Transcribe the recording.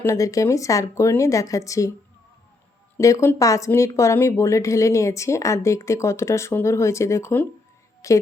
আপনাদেরকে আমি সার্ভ করে নিয়ে দেখাচ্ছি। দেখুন, 5 মিনিট পর আমি বলে ঢেলে নিয়েছি আর দেখতে কতটা সুন্দর হয়েছে দেখুন।